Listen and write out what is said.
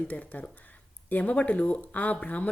బయలుదేరతారు. యమభటులు ఆ బ్రాహ్మణుల.